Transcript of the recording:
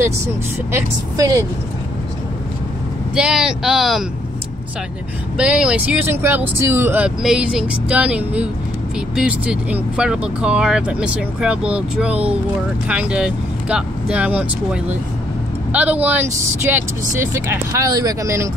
It's Xfinity. Then, sorry, but anyways, here's Incredibles 2, amazing, stunning movie, boosted, incredible car that Mr. Incredible drove or kinda got, then I won't spoil it. Other ones, Jack specific, I highly recommend.